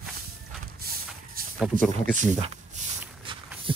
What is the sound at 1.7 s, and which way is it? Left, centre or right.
Speech, right.